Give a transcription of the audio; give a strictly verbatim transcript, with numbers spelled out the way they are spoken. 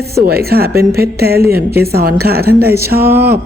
สวยค่ะ เป็นเพชรแท้เหลี่ยมเกสรค่ะ ท่านใดชอบ